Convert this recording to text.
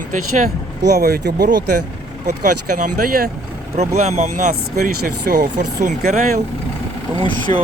Тече, плавають обороти, подкачка нам дає. Проблема в нас, скоріше всього, форсунки Рейл, тому що